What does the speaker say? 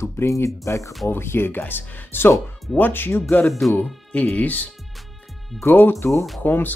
To bring it back over here, guys. So what you gotta do is go to home.